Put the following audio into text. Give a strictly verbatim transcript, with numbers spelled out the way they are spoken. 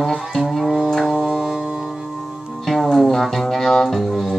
(no speech)